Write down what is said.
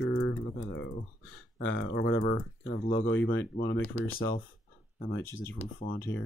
Lopello, or whatever kind of logo you might want to make for yourself. I might choose a different font here.